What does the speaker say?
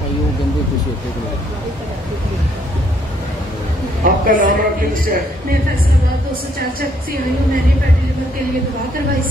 आपका नाम और किधर से है? मैं फैसलाबाद 204 चक से आई हूँ। मैंने फैटी लिवर के लिए दवा करवाई।